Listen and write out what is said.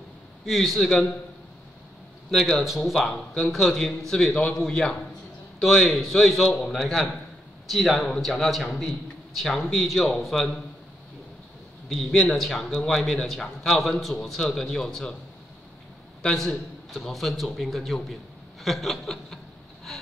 浴室跟那个厨房跟客厅是不是也都会不一样？对，所以说我们来看，既然我们讲到墙壁，墙壁就有分里面的墙跟外面的墙，它有分左侧跟右侧，但是怎么分左边跟右边？